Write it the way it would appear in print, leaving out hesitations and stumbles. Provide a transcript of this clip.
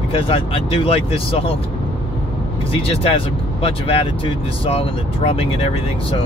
Because I do like this song, because he just has a bunch of attitude in this song and the drumming and everything. So.